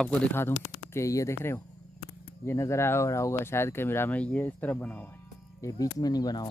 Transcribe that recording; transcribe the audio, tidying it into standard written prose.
आपको दिखा दूं कि ये देख रहे हो, ये नज़र आ रहा होगा शायद कैमरा में, ये इस तरफ बना हुआ है, ये बीच में नहीं बना हुआ।